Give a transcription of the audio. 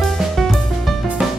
(no speech)